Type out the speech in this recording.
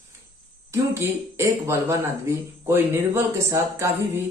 क्योंकि एक बलवान आदमी कोई निर्बल के साथ कभी भी।